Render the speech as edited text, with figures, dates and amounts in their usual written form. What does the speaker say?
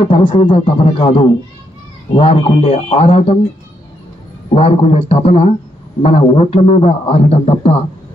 పరిష్కరించాలి తపన కాదు, వారికి ఉండే ఆరాటం, వారికి ఉండే తపన మన ఓట్ల మీద ఆరాటం తప్ప.